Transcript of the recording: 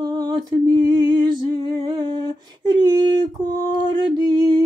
Misericordiae.